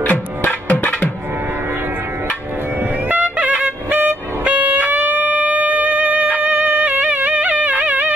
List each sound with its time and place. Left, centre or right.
0.1 s music: left
3.1 s wind instrument: right